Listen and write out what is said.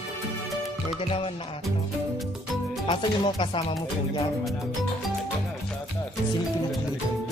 Pwede naman na ato. Asan yung mga kasama mo, kuya? Sino pinatay?